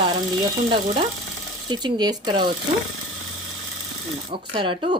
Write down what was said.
దారం తీయకుండా కూడా స్టిచ్చింగ్ చేసుకురావచ్చు. ఒకసారి అటు.